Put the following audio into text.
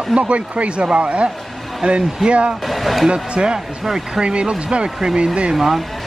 I'm not going crazy about it. And then here, look there, it's very creamy. It looks very creamy indeed, man.